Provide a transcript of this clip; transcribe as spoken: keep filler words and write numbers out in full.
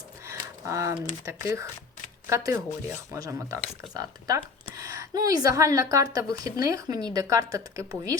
а, таких категоріях, можемо так сказати. Так? Ну і загальна карта вихідних, мені йде карта таки повішеного.